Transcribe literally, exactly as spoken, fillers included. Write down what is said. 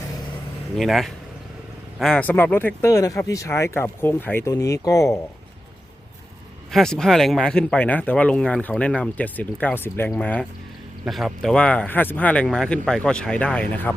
นี่นะ อ่าสำหรับรถแทรกเตอร์นะครับที่ใช้กับโครงไถตัวนี้ก็ ห้าสิบห้า แรงม้าขึ้นไปนะ แต่ว่าโรงงานเขาแนะนำเจ็ดสิบถึงเก้าสิบ แรงม้า นะครับ แต่ว่า ห้าสิบห้า แรงม้าขึ้นไปก็ใช้ได้นะครับ